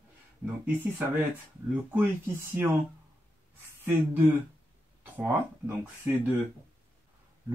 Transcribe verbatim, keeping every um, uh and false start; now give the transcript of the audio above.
Donc ici, ça va être le coefficient C deux trois, donc C deux.